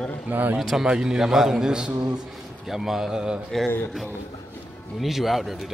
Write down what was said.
Nah, you talking about you need another one, bro. Initials, got my area code. We need you out there today.